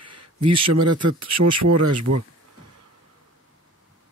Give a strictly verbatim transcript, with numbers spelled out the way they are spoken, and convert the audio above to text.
Víz sem eredhet sós forrásból.